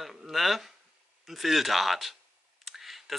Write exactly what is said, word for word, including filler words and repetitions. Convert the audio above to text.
ne, einen Filter hat. Das